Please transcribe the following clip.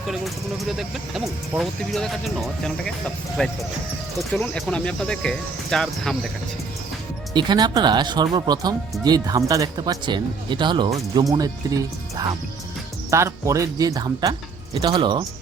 করে গুরুত্বপূর্ণ ভিডিও দেখবেন এবং পরবর্তী ভিডিও দেখার জন্য চ্যানেলটাকে সাবস্ক্রাইব করবেন। তো চলুন এখন আমি আপনাদেরকে চার ধাম দেখাচ্ছি। এখানে আপনারা সর্বপ্রথম যে ধামটা দেখতে পাচ্ছেন এটা হলো যমুনোত্রী ধাম। তারপরের যে ধামটা এটা হলো